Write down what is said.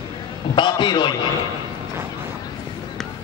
Bapi Roy.